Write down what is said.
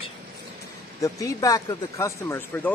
The feedback of the customers, for those